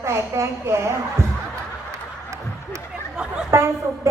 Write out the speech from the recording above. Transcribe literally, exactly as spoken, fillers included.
แตกแดงแจ๋ แต่สุข